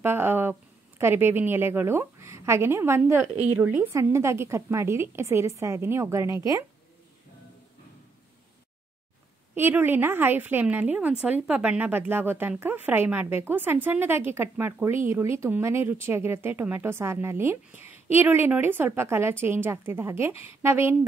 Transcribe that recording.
ಕರಿಬೇವಿನ ಎಲೆಗಳು, ಹಾಗೆಯೇ ಒಂದು ಈರುಳ್ಳಿ ಸಣ್ಣದಾಗಿ ಕಟ್ ಮಾಡಿ ಸೇರಿಸ್ತಾ ಇದ್ದೀನಿ ಒಗ್ಗರಣೆಗೆ. ಈರುಳ್ಳಿನ ಹೈ ಫ್ಲೇಮ್ನಲ್ಲಿ ಒಂದು ಸ್ವಲ್ಪ ಬಣ್ಣ ಬದಲಾಗೋ ತನಕ ಫ್ರೈ ಮಾಡಬೇಕು. ಸಣ್ಣ ಸಣ್ಣದಾಗಿ ಕಟ್ ಮಾಡ್ಕೊಳ್ಳಿ. ಈರುಳ್ಳಿ ತುಂಬಾ ರುಚಿಯಾಗಿರುತ್ತೆ ಟೊಮೆಟೊ ಸಾರಿನಲ್ಲಿ. ಈರುಳ್ಳಿ ನೋಡಿ ಸ್ವಲ್ಪ ಕಲರ್ ಚೇಂಜ್ ಆಗ್ತಿದ್ದ ಹಾಗೆ ನಾವೇನು